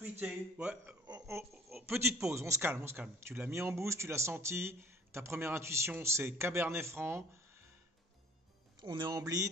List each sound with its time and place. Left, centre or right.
0.2 s speech: centre
1.0 s a sound: centre
1.8 s a man's voice: centre
8.8 s a man's voice: centre